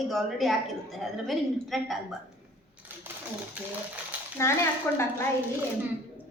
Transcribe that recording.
ಇದು ಆಲ್ರೆಡಿ ಹಾಕಿರುತ್ತೆ, ಅದ್ರ ಮೇಲೆ ಹಿಂಗೆ ರಿಟ್ರಾಕ್ಟ್ ಆಗಬಾರ್ದು. ಓಕೆ, ನಾನೇ ಹಾಕ್ಕೊಂಡು ಹಾಕ್ಲಾ ಇಲ್ಲಿ?